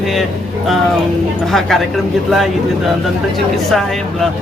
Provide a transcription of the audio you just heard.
हा कार्यक्रम घेतला. इथे दंतचिकित्सा आहे.